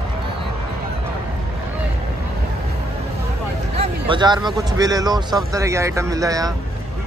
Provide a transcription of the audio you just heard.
बाजार में कुछ भी ले लो, सब तरह के आइटम मिल जाए यहाँ।